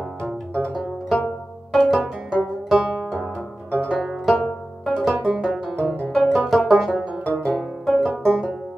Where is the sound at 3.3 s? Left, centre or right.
Left.